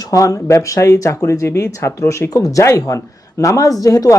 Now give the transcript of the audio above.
হন, ব্যবসায়ী, চাকরিজীবী, ছাত্র, শিক্ষক, যাই হন, নামাজ যেহেতু